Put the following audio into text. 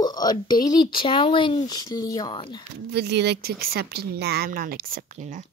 A daily challenge, Leon. Would you like to accept it? Nah, I'm not accepting that.